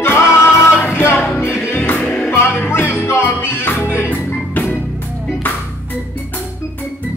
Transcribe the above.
God kept me here. By the grace of God, we here today.